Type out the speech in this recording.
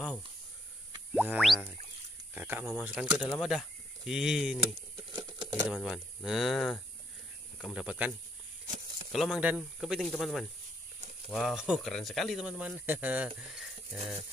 Wow. Nah, kakak mau masukkan ke dalam wadah. Ini teman-teman. Nah, kakak mendapatkan kelomang dan kepiting teman-teman. Wow, keren sekali teman-teman. Nah,